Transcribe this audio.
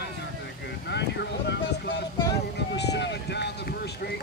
Aren't that good. 9-year-old novice class, moto number 7 down the first straight.